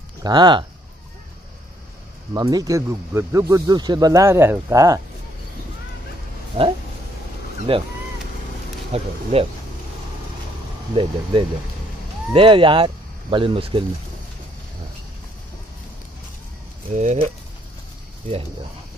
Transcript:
कहाँ मम्मी के गुद्दू गुद्दू से बुला रहे हो का? हैं? ले हटो, ले ले ले ले ले ले यार, बड़ी मुश्किल में। हाँ। ये लो।